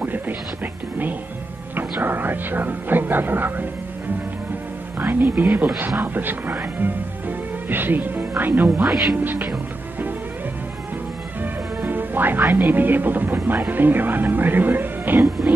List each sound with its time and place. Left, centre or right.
0.0 s music: right
1.8 s speech: right
4.9 s speech: right
8.8 s speech: centre
9.1 s speech: right
11.8 s speech: right